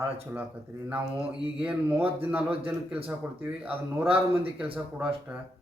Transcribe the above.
ಭಾಳ ಚಲೋ ಆಕತ್ರಿ. ನಾವು ಈಗೇನು 30 40 ಜನಕ್ಕೆ ಕೆಲಸ ಕೊಡ್ತೀವಿ, ಅದು ನೂರಾರು ಮಂದಿ ಕೆಲಸ ಕೊಡೋ ಅಷ್ಟು.